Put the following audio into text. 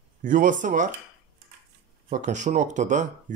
Yuvası var. Bakın şu noktada.